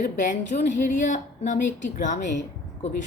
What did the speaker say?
ব্যঞ্জন হেরিয়া নামে একটি গ্রামে কবি।